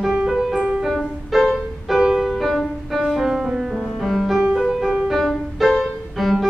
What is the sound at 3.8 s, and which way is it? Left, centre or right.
Music, centre.